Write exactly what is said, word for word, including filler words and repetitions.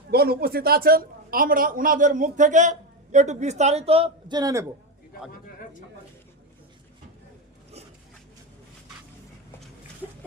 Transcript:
গণ উপস্থিত আছেন, আমরা ওনাদের মুখ থেকে একটু বিস্তারিত জেনে নেব।